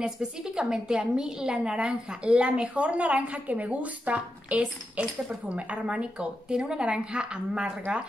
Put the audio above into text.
Específicamente a mí la naranja, la mejor naranja que me gusta es este perfume, Armani Code. Tiene una naranja amarga.